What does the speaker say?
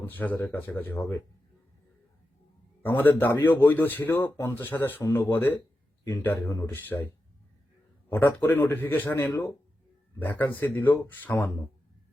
50,000-এর কাছাকাছি হবে। আমাদের দাবিও বৈধ ছিল, 50,000 শূন্য পদে ইন্টারভিউ নোটিশ চাই। হঠাৎ করে নোটিফিকেশান এলো, ভ্যাকান্সি দিল সামান্য।